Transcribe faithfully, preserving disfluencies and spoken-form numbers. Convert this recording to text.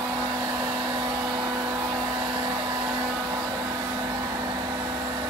(no speech)